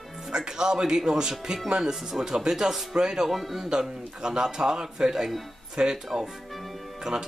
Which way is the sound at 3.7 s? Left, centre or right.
Right.